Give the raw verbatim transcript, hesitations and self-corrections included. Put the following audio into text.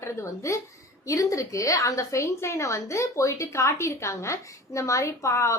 வந்து இருந்திருக்கு. அந்த ஃபெயிண்ட் லைனை வந்து போயிட்டு காட்டியிருக்காங்க. இந்த மாதிரி பா.